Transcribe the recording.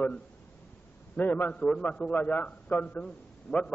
น นี่มันสูญมาทุกระยะจนถึงหมด